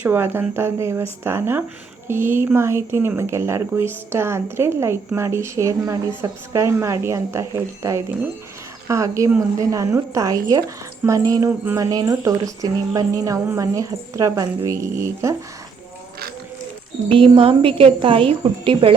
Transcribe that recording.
ವಿಶೇಷವಾದಂಥ ದೇವಸ್ಥಾನ. ಈ ಮಾಹಿತಿ ನಿಮಗೆಲ್ಲರಿಗೂ ಇಷ್ಟ ಆದರೆ ಲೈಕ್ ಮಾಡಿ, ಶೇರ್ ಮಾಡಿ, ಸಬ್ಸ್ಕ್ರೈಬ್ ಮಾಡಿ ಅಂತ ಹೇಳ್ತಾ ಇದ್ದೀನಿ. ಹಾಗೆ ಮುಂದೆ ನಾನು ತಾಯಿಯ ಮನೇನೂ ತೋರಿಸ್ತೀನಿ, ಬನ್ನಿ. ನಾವು ಮನೆ ಹತ್ತಿರ ಬಂದ್ವಿ ಈಗ. ಭೀಮಾಂಬಿಕೆ ತಾಯಿ ಹುಟ್ಟಿ ಬೆಳೆ.